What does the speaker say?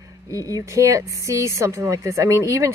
You can't see something like this. I mean, even